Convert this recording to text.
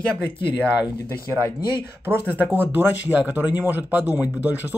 Я, блядь, теряю до хера дней просто из такого дурачья, который не может подумать дольше суток.